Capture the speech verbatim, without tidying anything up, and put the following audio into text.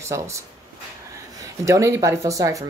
Souls. And don't anybody feel sorry for me.